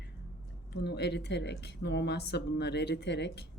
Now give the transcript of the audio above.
Bunu eriterek, normal sabunları eriterek.